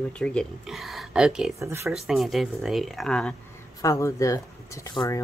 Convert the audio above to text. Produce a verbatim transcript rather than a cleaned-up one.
What you're getting. Okay, so the first thing I did was I uh, followed the tutorial.